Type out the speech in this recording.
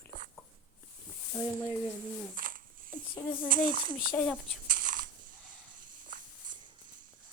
Yorumlara göre bilmiyorum. Şimdi size için bir şey yapacağım.